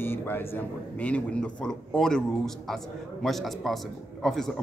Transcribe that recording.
Lead by example, meaning we need to follow all the rules as much as possible. The Office of